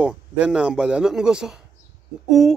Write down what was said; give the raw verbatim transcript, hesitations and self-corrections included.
Then nah bother. Nothing go so. Who?